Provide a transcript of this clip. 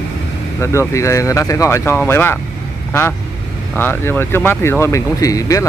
Là được thì người ta sẽ gọi cho mấy bạn ha. Đó, nhưng mà trước mắt thì thôi mình cũng chỉ biết là.